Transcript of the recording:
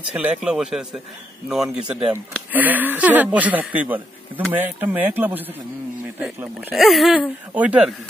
ছেলে একলা বসে আছে, no one gives a damn, মানে সে বসে থাকতেই পারে। কিন্তু একটা মেয়ে একলা বসে থাকলে, মেয়েটা একলা বসে আছে, ওইটা আর কি।